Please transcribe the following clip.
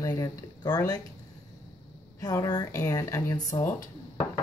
Garlic powder and onion salt.